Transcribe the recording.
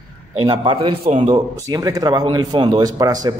En la parte del fondo, siempre que trabajo en el fondo es para